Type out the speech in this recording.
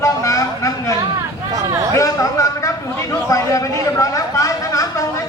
ล่องน้ำน้ำเงิน เรือสองลำนะครับอยู่ที่ทุ่งปล่อยเรือเป็นที่เรียบร้อยแล้วไปสนามตรงนะ